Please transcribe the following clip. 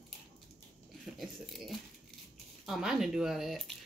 Let me see. Oh, mine didn't do all that.